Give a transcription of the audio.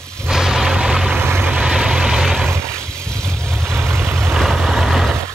(no speech)